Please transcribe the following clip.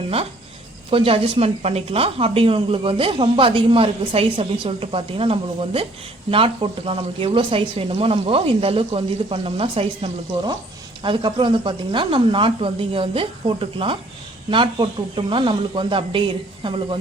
கொஞ்சம் அட்ஜஸ்ட்மெண்ட் பண்ணிக்கலாம். அப்படி உங்களுக்கு வந்து ரொம்ப அதிகமாக இருக்குது சைஸ் அப்படின்னு சொல்லிட்டு பார்த்தீங்கன்னா நம்மளுக்கு வந்து நாட் போட்டுக்கலாம். நம்மளுக்கு எவ்வளோ சைஸ் வேணுமோ நம்ம இந்த அளவுக்கு வந்து இது பண்ணோம்னா சைஸ் நம்மளுக்கு வரும். அதுக்கப்புறம் வந்து பார்த்திங்கன்னா நம்ம நாட் வந்து இங்கே வந்து போட்டுக்கலாம். நாட் போட்டு விட்டோம்னா நம்மளுக்கு வந்து அப்படியே நம்மளுக்கு வந்து.